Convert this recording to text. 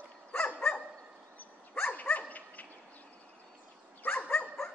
(no speech)